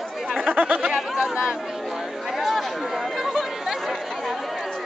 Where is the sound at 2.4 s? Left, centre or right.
Centre.